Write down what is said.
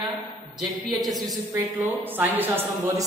ZPHS యూసుఫ్పేట్లో సాంఘిక శాస్త్రం బోధిస్తున్నాను.